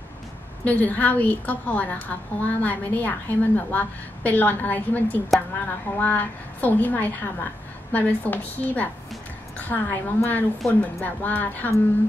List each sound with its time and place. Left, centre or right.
0.7 s a woman's voice: centre